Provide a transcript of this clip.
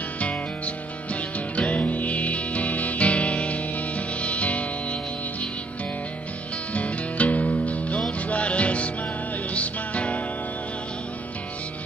In the rain. Don't try to smile your smiles.